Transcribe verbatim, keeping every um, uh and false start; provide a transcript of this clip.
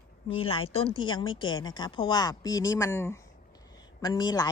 มีหลายต้นที่ยังไม่แก่นะคะ เพราะว่าปีนี้มันมันมีหลาย